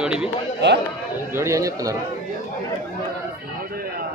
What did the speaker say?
జోడివి జోడి ఏం చెప్తున్నారు?